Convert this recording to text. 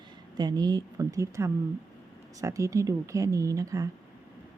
แต่นี้ฝนทิพย์ทำ สาธิตให้ดูแค่นี้นะคะ